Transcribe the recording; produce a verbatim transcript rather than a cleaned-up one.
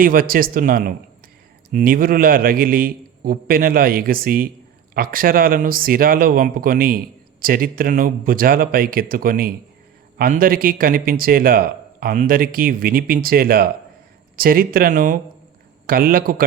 వచ్చేస్తున్నాను. నివురులా రగిలి, ఉప్పెనలా ఎగసి, అక్షరాలను సిరాలో వంపుకొని, చరిత్రను భుజాలపైకెత్తుకొని, అందరికీ కనిపించేలా, అందరికీ వినిపించేలా చరిత్రను కళ్ళకు.